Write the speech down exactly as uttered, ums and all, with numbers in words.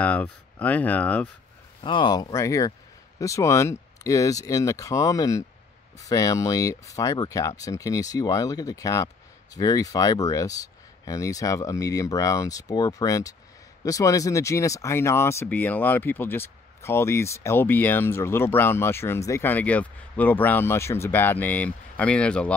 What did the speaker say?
Have, I have, oh, right here. This one is in the common family fiber caps. And can you see why? Look at the cap. It's very fibrous. And these have a medium brown spore print. This one is in the genus Inocybe, and a lot of people just call these L B Ms or little brown mushrooms. They kind of give little brown mushrooms a bad name. I mean, there's a lot.